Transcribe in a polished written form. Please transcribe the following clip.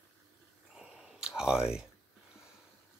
Hi.